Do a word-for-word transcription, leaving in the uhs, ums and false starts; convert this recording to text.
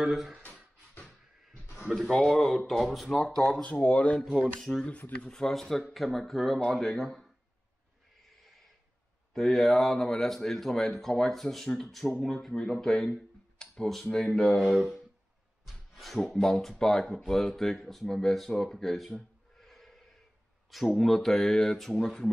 Lidt. Men det går jo dobbelt, nok dobbelt så hurtigt end på en cykel, fordi for det første kan man køre meget længere. Det er, når man er sådan en ældre mand, du kommer ikke til at cykle to hundrede kilometer om dagen på sådan en øh, mountainbike med brede dæk og så med masser af bagage. to hundrede dage, to hundrede kilometer.